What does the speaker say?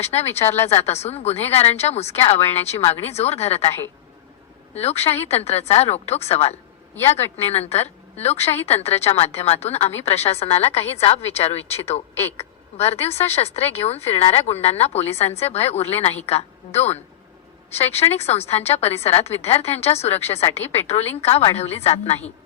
प्रश्न विचारला जात असून गुन्हेगारांच्या मुसक्या आवळण्याची मागणी जोर धरत आहे. लोकशाही तंत्रचा रोखठोक सवाल. या घटनेनंतर लोकशाही तंत्रच्या माध्यमातून आम्ही प्रशासनाला काही जाब विचारू इच्छितो. 1. भरदिवसा शस्त्रे घेऊन फिरणाऱ्या गुंडांना पोलिसांचे भय उरले नाही का? 2. शैक्षणिक संस्थांच्या परिसरात विद्यार्थ्यांच्या सुरक्षेसाठी पेट्रोलिंग का वाढवली जात नाही?